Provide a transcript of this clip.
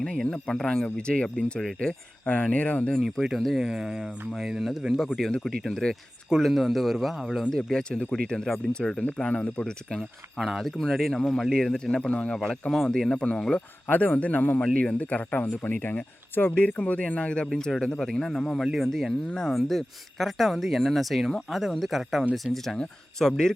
என்ன பண்ணுறாங்க விஜய் அப்படின்னு சொல்லிட்டு நேராக வந்து நீ போயிட்டு வந்து இது என்னது வெண்பா குட்டியை வந்து கூட்டிகிட்டு வந்துரு, ஸ்கூல்லேருந்து வந்து வருவா, அவளை வந்து எப்படியாச்சும் வந்து கூட்டிகிட்டு வந்துரு அப்படின்னு சொல்லிட்டு வந்து பிளானை வந்து போட்டுட்ருக்காங்க. ஆனால் அதுக்கு முன்னாடியே நம்ம மல்லி இருந்துட்டு என்ன பண்ணுவாங்க, வழக்கமாக வந்து என்ன பண்ணுவாங்களோ அதை வந்து நம்ம மல்லி வந்து கரெக்டாக வந்து பண்ணிட்டாங்க. ஸோ அப்படி இருக்கும்போது என்ன ஆகுது அப்படின்னு சொல்லிட்டு வந்து பார்த்திங்கன்னா நம்ம மல்லி வந்து என்ன வந்து கரெக்டாக வந்து என்னென்ன செய்யணுமோ அதை வந்து கரெக்டாக வந்து செஞ்சுட்டாங்க. ஸோ அப்படி.